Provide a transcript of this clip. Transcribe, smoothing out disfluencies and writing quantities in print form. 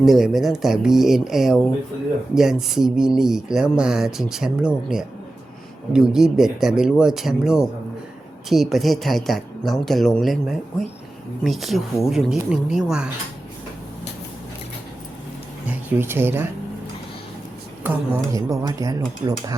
เหนื่อยมาตั้งแต่ VNL ยัน CV League แล้วมาชิงแชมป์โลกเนี่ย อยู่21แต่ไม่รู้ว่าแชมป์โลก ที่ประเทศไทยจัดน้องจะลงเล่นไหมอุ้ย มีขี้หูอยู่นิดนึงนี่ว่า นะอยู่เฉยนะ กล้องมองเห็นบอกว่าเดี๋ยวหลบหลบหา